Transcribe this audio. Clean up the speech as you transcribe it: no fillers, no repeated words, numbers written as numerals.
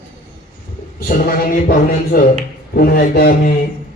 सन्माननीय पाहुण्यांचं पुन्हा एकदा मी.